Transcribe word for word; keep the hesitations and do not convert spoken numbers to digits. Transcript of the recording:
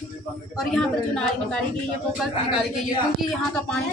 और यहाँ पर जो नाली निकाली गई है वो गलत निकाली गई है, क्योंकि यहाँ का पानी।